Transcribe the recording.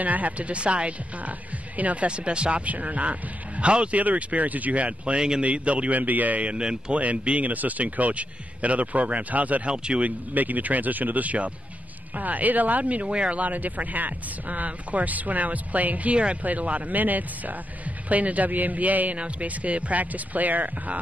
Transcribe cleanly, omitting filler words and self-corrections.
I have to decide, if that's the best option or not. How's the other experiences you had playing in the WNBA and being an assistant coach at other programs? How's that helped you in making the transition to this job? It allowed me to wear a lot of different hats. Of course, when I was playing here, I played a lot of minutes, playing the WNBA, and I was basically a practice player.